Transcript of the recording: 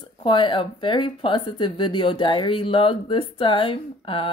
Quite a very positive video diary log this time.